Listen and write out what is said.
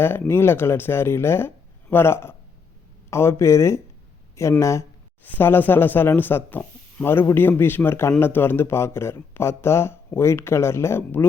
நீல கலர் சேரீயில் வரா. அவ பேர் என்ன? சல சல சலன்னு சத்தம். மறுபடியும் பீஷ்மர் கண்ணை திறந்து பார்க்குறாரு. பார்த்தா ஒயிட் கலரில் ப்ளூ.